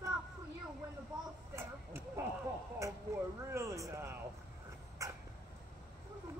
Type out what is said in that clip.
Up for you when the ball's there. Oh boy, really now?